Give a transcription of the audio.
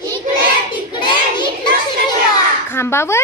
खांबावर.